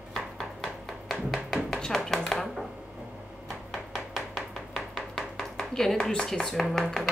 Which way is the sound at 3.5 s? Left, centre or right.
Centre.